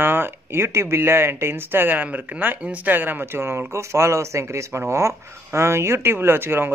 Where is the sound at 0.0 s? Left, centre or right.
Right.